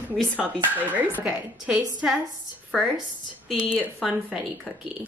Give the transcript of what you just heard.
We saw these flavors. Okay, taste test. First, the Funfetti cookie.